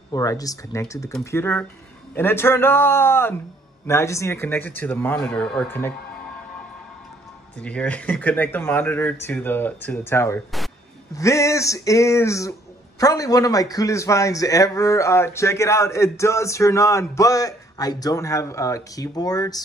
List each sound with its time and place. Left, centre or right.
0.1 s a man's voice: centre
7.6 s a man's voice: centre